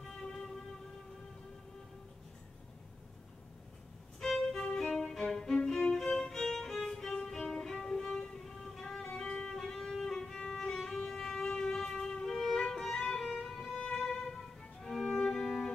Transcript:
(no speech)